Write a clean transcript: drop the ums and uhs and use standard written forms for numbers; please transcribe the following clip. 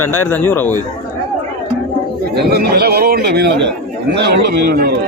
2500 പോയി. എല്ലാം വില കുറവുണ്ട് മീനൊക്കെ. ഇന്നേ ഉള്ളു മീൻ വില കുറവ്.